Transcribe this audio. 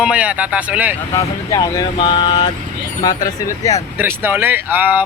Mamaya, tataas uli. Tataas ulit yan. Ganun, matras ulit yan. Dress na uli.